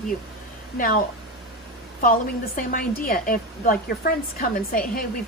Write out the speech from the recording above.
You. Now, following the same idea, if like your friends come and say, hey, we've